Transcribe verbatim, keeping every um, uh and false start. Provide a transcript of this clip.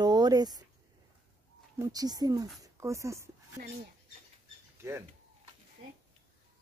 Flores, muchísimas cosas. Una niña. ¿Quién? No sé.